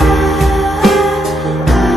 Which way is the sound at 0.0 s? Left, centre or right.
Centre.